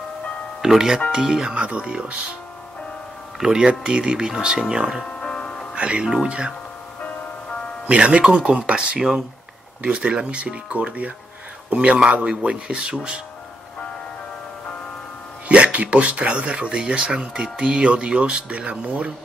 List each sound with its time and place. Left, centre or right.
0.6 s speech: centre
3.3 s speech: centre
5.2 s music: centre
5.8 s speech: right
7.9 s speech: right
15.4 s speech: right